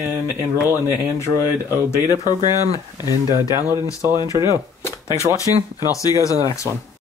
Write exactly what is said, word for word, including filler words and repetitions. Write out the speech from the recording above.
Enroll in the Android O beta program and uh, download and install Android O. Thanks for watching, and I'll see you guys in the next one.